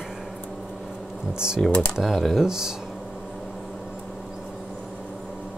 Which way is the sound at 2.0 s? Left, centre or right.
Centre.